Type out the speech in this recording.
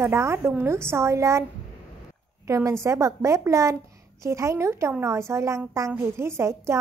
Sau đó đun nước sôi lên. Rồi mình sẽ bật bếp lên. Khi thấy nước trong nồi sôi lăn tăn thì Thúy sẽ cho.